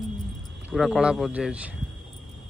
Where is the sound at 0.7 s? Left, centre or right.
Centre.